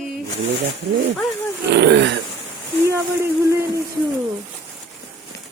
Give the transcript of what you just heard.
এগুলো দেখালে। কি আবার এগুলো এনেছো?